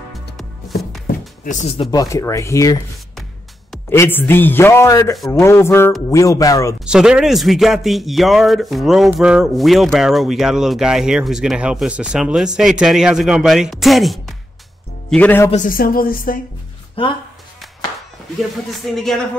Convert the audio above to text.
This is the bucket right here. It's the YardRover wheelbarrow. So there it is. We got the YardRover wheelbarrow. We got a little guy here who's gonna help us assemble this. Hey, Teddy, how's it going, buddy? Teddy, you gonna help us assemble this thing? Huh? You gonna put this thing together for